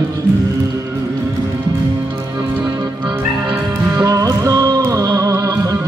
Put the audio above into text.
باز آمدی.